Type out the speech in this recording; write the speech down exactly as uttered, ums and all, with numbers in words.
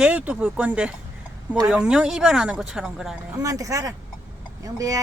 내일 또 볼 건데 뭐 영영 이별하는 것처럼 그러네. 엄마한테 가라. 영배야.